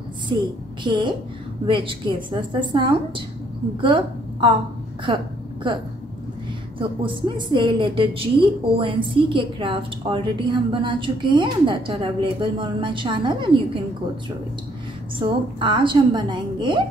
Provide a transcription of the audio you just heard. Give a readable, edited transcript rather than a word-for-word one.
C K, which gives us the sound G A K K. तो उसमें से letter G, O and C के craft already हम बना चुके हैं and that are available on my channel and you can go through it. So आज हम बनाएंगे।